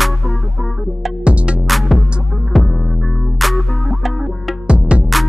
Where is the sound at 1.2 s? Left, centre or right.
Right.